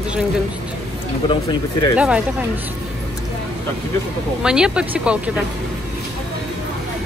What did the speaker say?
Даже не. Ну, потому что они потеряются. Давай, давай, Миша. Так, тебе кока-колу. Мне пепси-колки, да.